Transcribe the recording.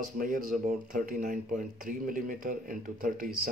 Measures about 39.3 mm into 37.